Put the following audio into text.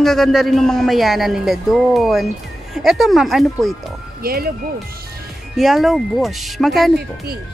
Ang gaganda rin ng mga mayana nila doon. Ito ma'am, ano po ito? Yellow bush. Yellow bush. Magkano po? 150.